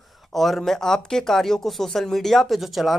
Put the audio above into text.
और मैं आपके कार्यों को सोशल मीडिया पे जो चलाना।